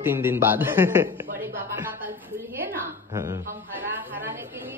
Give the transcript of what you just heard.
3 दिन बाद। बड़े बाबा का कल फूल है ना, हम हराने के लिए।